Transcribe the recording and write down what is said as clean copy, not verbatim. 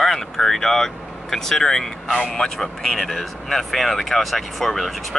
On the PrairieDog, considering how much of a pain it is, I'm not a fan of the Kawasaki four-wheelers, especially.